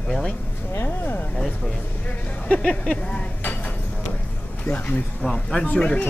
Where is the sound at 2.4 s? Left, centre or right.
Left.